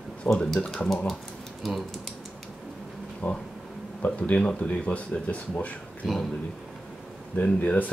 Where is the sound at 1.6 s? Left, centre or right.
Centre.